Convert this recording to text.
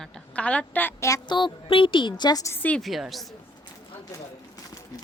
কালারটা এত pretty, just C viewers.